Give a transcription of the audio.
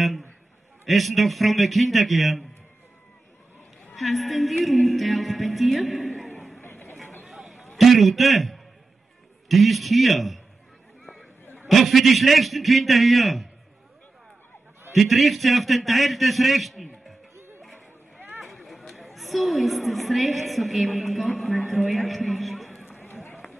Essen doch fromme Kinder gern. Hast denn die Rute auch bei dir? Die Rute? Die ist hier. Doch für die schlechten Kinder hier, die trifft sie auf den Teil des Rechten. So ist es recht, so geh mit Gott, mein treuer Knecht.